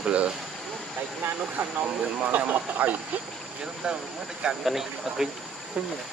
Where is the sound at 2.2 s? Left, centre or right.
Right.